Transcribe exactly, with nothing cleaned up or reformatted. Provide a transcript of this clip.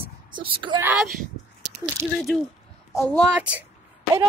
Subscribe. We're gonna do a lot. And